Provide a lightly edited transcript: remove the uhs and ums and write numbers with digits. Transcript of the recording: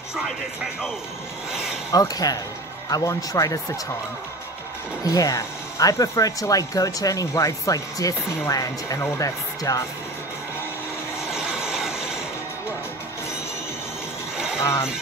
Try this at home. Okay, I won't try this at home. Yeah, I prefer to, like, go to any rides like Disneyland and all that stuff. Whoa.